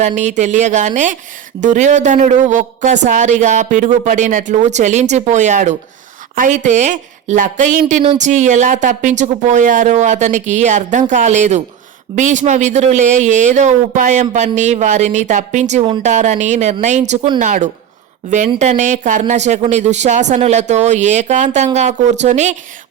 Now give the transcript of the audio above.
అని తెలియగానే దుర్యోధనుడు ఒక్కసారిగా పిడుగుపడినట్లు చలించిపోయాడు. అయితే లక్క ఇంటి నుంచి ఎలా తప్పించుకుపోయారో అతనికి అర్థం కాలేదు. భీష్మ విదురులే ఏదో ఉపాయం పన్ని వారిని తప్పించి ఉంటారని నిర్ణయించుకున్నాడు. వెంటనే కర్ణశకుని దుశ్శాసనులతో ఏకాంతంగా కూర్చొని